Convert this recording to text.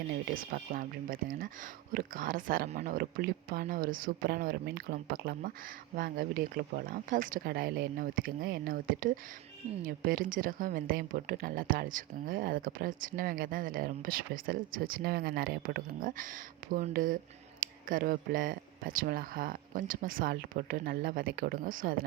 என்ன வீடியோஸ் பார்க்கலாம் அப்படின்னு பார்த்தீங்கன்னா, ஒரு காரசாரமான ஒரு புளிப்பான ஒரு சூப்பரான ஒரு மீன் குழம்பு பார்க்கலாமா? வாங்க வீடியோக்குள்ளே போகலாம். ஃபஸ்ட்டு கடாயில் எண்ணெய் ஊற்றிக்கோங்க. எண்ணெய் ஊற்றிட்டு பெருஞ்சீரகம் வெந்தயம் போட்டு நல்லா தாளிச்சுக்கோங்க. அதுக்கப்புறம் சின்ன வெங்காயம் தான் இதில் ரொம்ப ஸ்பெஷல். ஸோ சின்ன வெங்காயம் நிறையா போட்டுக்கோங்க. பூண்டு, கருவேப்பிலை, பச்சை மிளகாய், கொஞ்சமாக சால்ட் போட்டு நல்லா வதக்கி விடுங்க. ஸோ அது.